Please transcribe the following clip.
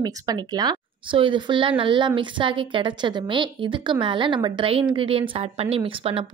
Mix பண்ணிக்கலாம். So இது ஃபுல்லாக நல்லா மிக்ஸ் ஆகி கிடச்சதுமே இதுக்கு மேலே நம்ம try ingredients add பண்ணி மிக்ஸ் பண்ண.